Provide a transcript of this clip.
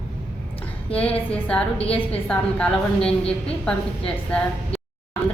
ASC sir DSP సార్ని కలవండి అని చెప్పి పంపించారు సార్.